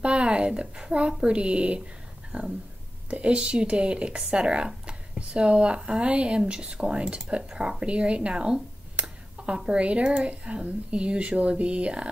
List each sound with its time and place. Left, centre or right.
0.0 s speech: right
2.3 s a sound: right
3.1 s speech: right